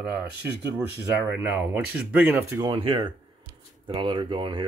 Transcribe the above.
But she's good where she's at right now. Once she's big enough to go in here, then I'll let her go in here.